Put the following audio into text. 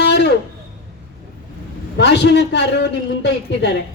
ಭಾಷಣಕಾರರು ನಿಮ್ ಮುಂದೆ ಇಟ್ಟಿದ್ದಾರೆ.